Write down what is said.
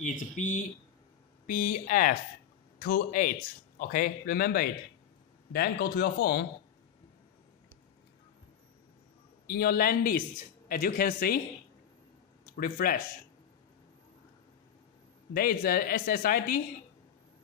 Is BF28. Okay, remember it. Then go to your phone. In your LAN list, as you can see, refresh. There is a SSID.